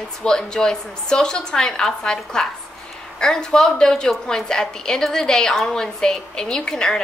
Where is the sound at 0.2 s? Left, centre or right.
Centre.